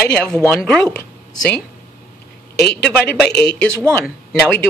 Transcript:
I'd have one group. See? 8 divided by 8 is 1. Now we do